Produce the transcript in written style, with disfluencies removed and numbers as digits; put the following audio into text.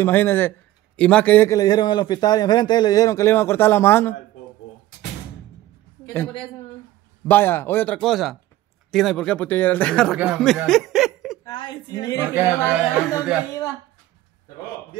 Imagínense. Y más que dije que le dijeron en el hospital y enfrente de él le dijeron que le iban a cortar la mano. ¿Qué te parece? Vaya, hoy otra cosa. Tina, ¿y por qué puteó ayer el de conmigo? Ay, sí. Mire que me iba.